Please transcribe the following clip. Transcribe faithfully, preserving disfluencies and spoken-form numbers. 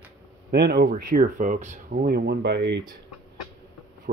Then over here, folks, only a one by eight.